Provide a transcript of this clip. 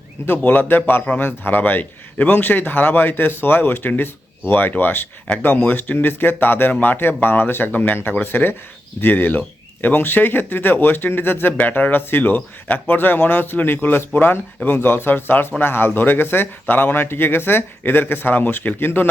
কিন্তু বোলারদের পারফরমেন্স ধারাবাহিক এবং সেই ধারাবাহিকের ছোঁয়ায় West Indies white wash, একদম ওয়েস্ট ইন্ডিজকে তাদের মাঠে বাংলাদেশ একদম ন্যাংটা করে ছেড়ে দিয়ে দিল। এবং সেই ক্ষেত্রে ওয়েস্ট ইন্ডিজের যে ব্যাটাররা ছিল, এক পর্যায়ে মনে হচ্ছিল নিকোলাস পুরান এবং জলসার চার্লস মনে হয় হাল ধরে গেছে, তারা মনে হয় টিকে গেছে, এদেরকে ছাড়া মুশকিল। কিন্তু।